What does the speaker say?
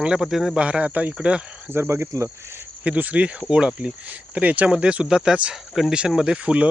चांगल्या पद्धतीने बहार आहे. आता इकडं जर बघितलं, ही दुसरी ओळ आपली, तर याच्यामध्ये सुद्धा त्याच कंडिशनमध्ये फुलं.